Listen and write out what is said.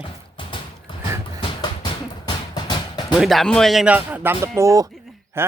มือดำไว้ยังดอกดำตะปู ฮะ